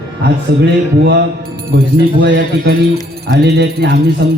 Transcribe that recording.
आज सगळे बुवा भजनी बुवा या ठिकाणी आलेले आहेत आणि आम्ही.